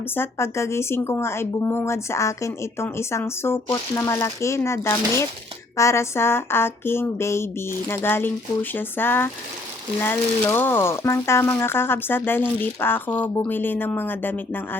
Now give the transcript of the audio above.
Kakabsat, pagkagising ko nga ay bumungad sa akin itong isang supot na malaki na damit para sa aking baby. Nagaling po siya sa Lalo. Tamang-tama nga kakabsat dahil hindi pa ako bumili ng mga damit ng